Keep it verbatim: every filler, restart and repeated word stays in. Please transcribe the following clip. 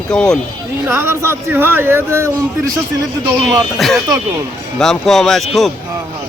কেমন? তিন হাজার চাচ্ছি ভাই, এ যে উনত্রিশশো সিলিপ দৌড় মারতেছে এত কম। দাম কম আজ খুব। হ্যাঁ হ্যাঁ।